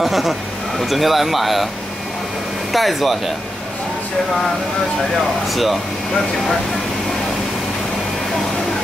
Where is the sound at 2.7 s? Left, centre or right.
Centre.